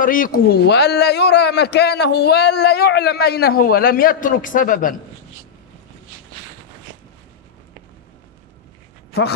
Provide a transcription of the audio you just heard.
طريقه وألا يرى مكانه وألا يعلم أين هو، لم يترك سببا.